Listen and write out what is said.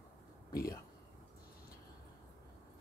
Pia.